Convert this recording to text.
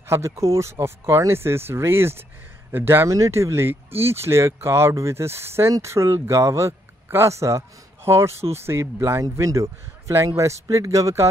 Have the course of cornices raised diminutively, each layer carved with a central gavakasa horseshoe-shaped blind window, flanked by split